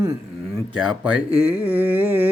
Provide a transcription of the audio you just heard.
จะไป